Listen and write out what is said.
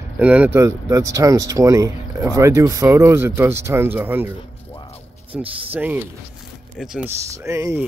And then it does, that's times 20. Wow. If I do photos, it does times 100. Wow. It's insane. It's insane.